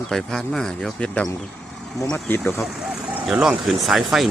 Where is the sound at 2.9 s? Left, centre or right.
Centre.